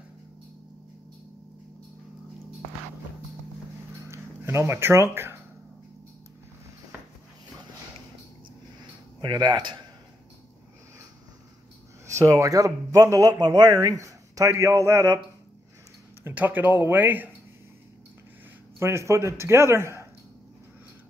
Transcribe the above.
And on my trunk, look at that. So I got to bundle up my wiring, tidy all that up, and tuck it all away. Finish putting it together.